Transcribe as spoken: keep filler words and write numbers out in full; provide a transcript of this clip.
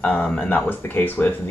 Um, and that was the case with